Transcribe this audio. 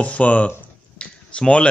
Of small.